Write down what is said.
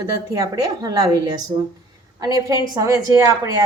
મદદથી આપણે હલાવી લેશું. અને ફ્રેન્ડ્સ, હવે જે આપણે આ